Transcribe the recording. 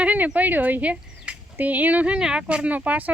હે ને પડ્યો હોય છે તે એનો હે ને આકોરનો પાછળ.